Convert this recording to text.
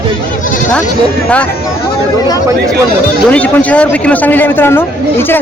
हा हा, दोन्हीची 25,000 रुपये किंमत सांगलेली आहे मित्रांनो. हिचे काय?